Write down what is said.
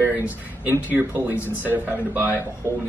Bearings into your pulleys instead of having to buy a whole new.